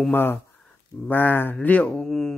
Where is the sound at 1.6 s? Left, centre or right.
Left.